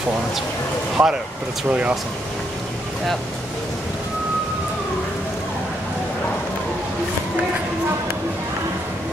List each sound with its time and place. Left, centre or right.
1.0 s speech: right